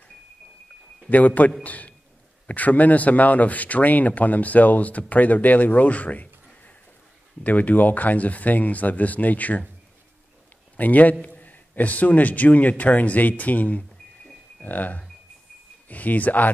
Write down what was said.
They would put a tremendous amount of strain upon themselves to pray their daily rosary. They would do all kinds of things of this nature. And yet, as soon as Junior turns 18, he's out.